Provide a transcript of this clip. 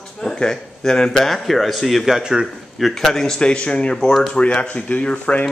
Okay. Then in back here, I see you've got your cutting station, your boards where you actually do your frame.